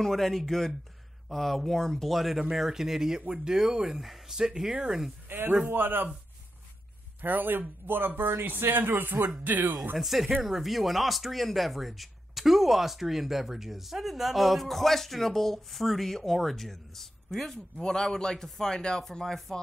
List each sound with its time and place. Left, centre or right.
0.0 s speech: centre; by 3.5 s right
3.5 s speech: centre
5.3 s speech: right
7.2 s speech: right
9.9 s speech: centre